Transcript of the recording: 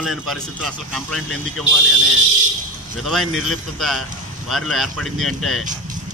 లేని పరిస్థితులు, అసలు కంప్లైంట్లు ఎందుకు ఇవ్వాలి అనే విధమైన నిర్లిప్తత వారిలో ఏర్పడింది అంటే.